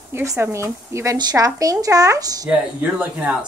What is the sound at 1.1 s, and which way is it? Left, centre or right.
Speech, right.